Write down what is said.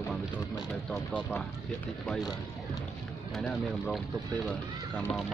បានវីដេអូថ្មីៗតបបាទភាគទី3បាទថ្ងៃនេះអត់មានកម្រងទុកទេបាទកាលមក។